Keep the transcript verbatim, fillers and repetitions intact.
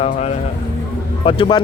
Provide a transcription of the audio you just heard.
มานะฮะปัจจุบัน